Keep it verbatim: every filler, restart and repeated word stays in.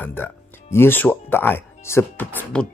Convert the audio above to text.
的。耶稣的爱是不不。